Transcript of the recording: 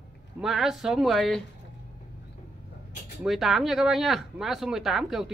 Mã số 18 nha các bác nhá. Mã số 18 kiều.